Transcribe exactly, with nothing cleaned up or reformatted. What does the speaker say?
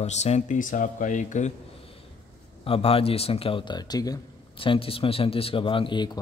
सैंतीस आपका एक अभाज्य संख्या होता है, ठीक है। सैंतीस में सैंतीस का भाग एक।